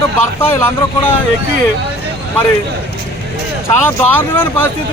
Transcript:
భర్త వీళ్ళందరూ కూడా ఎక్కి మరి చాలా దారుణమైన పరిస్థితి.